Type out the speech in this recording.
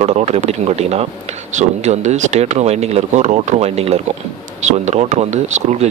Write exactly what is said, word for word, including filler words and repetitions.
Rotor எப்படி இருக்குன்னு கேட்டிங்கன்னா, ஸோ இங்கே வந்து ஸ்டேட்டரும் வைண்டிங்கில் இருக்கும், ரோட்டரும் வைண்டிங்கில் இருக்கும். ஸோ இந்த ரோட்டர் வந்து ஸ்க்ரூ.